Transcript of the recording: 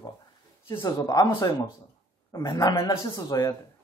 씻어줘도 아무 소용없어. 맨날 맨날 씻어줘야 돼.